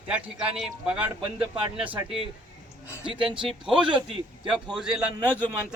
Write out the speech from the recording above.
त्या ठिकाणी बगाड बंद पाडण्यासाठी जी त्यांची फौज होती त्या फौजेला न जुमानता.